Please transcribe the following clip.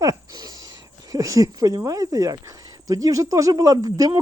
Понімаєте як? Тоді вже теж була демократія.